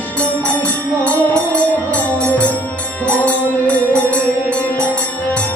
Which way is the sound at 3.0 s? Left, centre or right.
Centre.